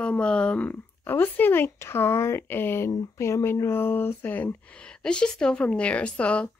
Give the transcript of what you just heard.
I would say like Tarte and BareMinerals, and let's just go from there. So